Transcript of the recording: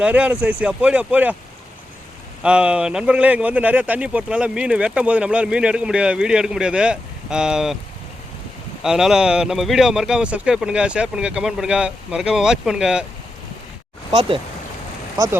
சரியான சைஸியா. போடியா போடியா. நண்பர்களே, இங்கே வந்து நிறைய தண்ணி போகிறதுனால மீன் வெட்டும் போது நம்மளால் மீன் எடுக்க முடியாது, வீடியோ எடுக்க முடியாது. அதனால் நம்ம வீடியோ மறக்காமல் சப்ஸ்கிரைப் பண்ணுங்கள், ஷேர் பண்ணுங்கள், கமெண்ட் பண்ணுங்கள், மறக்காமல் வாட்ச் பண்ணுங்கள். பார்த்து பார்த்து.